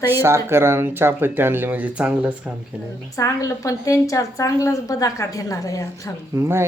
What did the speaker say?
साखर आणि चहापत्ती आणली म्हणजे चांगलंच काम केलं ना. चांगलं, पण त्यांच्यावर चांगलाच बदाका देणार आहे आता. नाही.